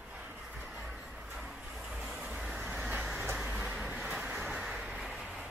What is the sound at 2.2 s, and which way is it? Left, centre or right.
Vehicle, centre.